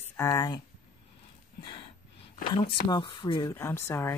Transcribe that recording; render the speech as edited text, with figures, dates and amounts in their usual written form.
I don't smell fruit. I'm sorry.